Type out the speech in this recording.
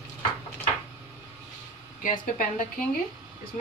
Gas पे pan रखेंगे, इसमें।